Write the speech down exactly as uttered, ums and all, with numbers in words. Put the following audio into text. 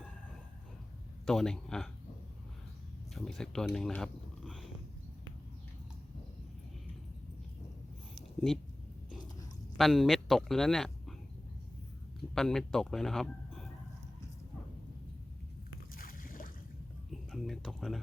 ตัวหนึ่งอ่ะ ชมอีกสักตัวหนึ่งนะครับ นี่ ปั้นเม็ดตกเลยนะเนี่ย ปั้นเม็ดตกเลยนะครับ ปั้นเม็ดตกแล้วนะ